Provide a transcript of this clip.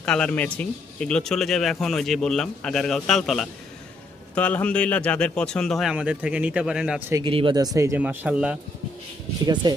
Colour matching, এগুলো চলে যাবে এখন ওই যে বললাম আগারগাঁও তালতলা। তো আলহামদুলিল্লাহ যাদের পছন্দ হয় আমাদের থেকে নিতে পারেন। রাজশাহী গিরিবাজ আছে, এই যে মাশাআল্লাহ, ঠিক আছে।